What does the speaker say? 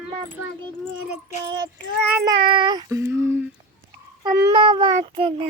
അമ്മ പറഞ്ഞത് കേൾക്കുവാനാ. അമ്മ പറഞ്ഞ.